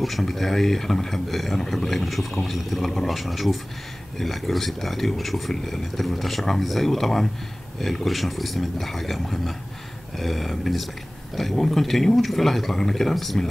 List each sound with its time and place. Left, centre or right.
0.0 s speech: centre